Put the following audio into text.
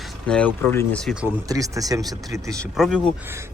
Управління світлом, 373 тисячі пробігу.